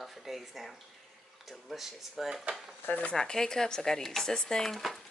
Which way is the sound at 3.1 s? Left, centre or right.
Centre.